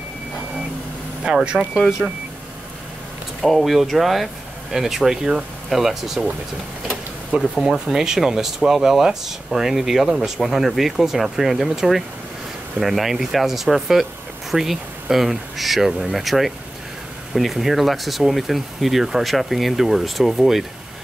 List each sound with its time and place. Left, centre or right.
1.2 s speech: centre
3.4 s speech: centre
7.6 s speech: centre